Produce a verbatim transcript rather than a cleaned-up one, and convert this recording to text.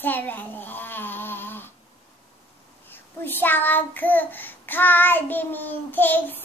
Sevene. Bu şarkı kalbimin tek.